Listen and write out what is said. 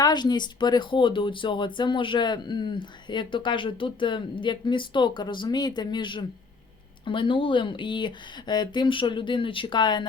Тяжність переходу цього, це може, як то кажуть, тут як місток, розумієте, між минулим і тим, що людину чекає.